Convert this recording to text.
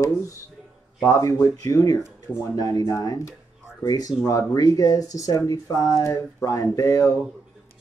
Bobby Witt Jr. to 199. Grayson Rodriguez to 75. Brian Bayo.